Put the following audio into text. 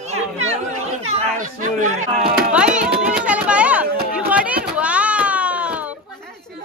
भाइ, दिलिसाले पायो? You got it? Wow!